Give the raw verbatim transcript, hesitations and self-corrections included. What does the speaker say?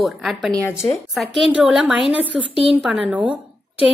Add பண்ணியாச்சு. Second ரோல minus fifteen பண்ணணும்.